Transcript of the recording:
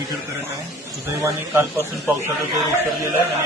करत आहे. सुदैवाने कालपासून पावसाचा जोर ओसरलेला आहे आणि.